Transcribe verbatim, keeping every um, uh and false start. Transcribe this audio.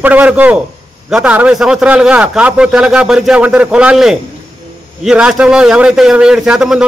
ఇప్పటి వరకు గత అరవై సంవత్సరాలుగా కాపు, తెలగ, బలిజ, ఒంటరి కులాల్ని ఈ రాష్ట్రంలో ఎవరైతే ఇరవై ఏడు శాతం మంది.